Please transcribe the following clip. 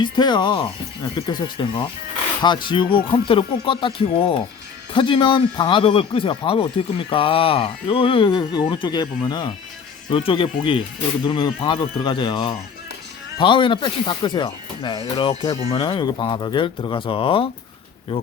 비슷해요. 네, 그때 설치된 거 다 지우고 컴퓨터를 꼭 껐다 켜고 켜지면 방화벽을 끄세요. 방화벽 어떻게 끕니까? 요 오른쪽에 보면은 요쪽에 보기 이렇게 누르면 방화벽 들어가져요. 방화벽이나 백신 다 끄세요. 네, 이렇게 보면은 여기 방화벽에 들어가서.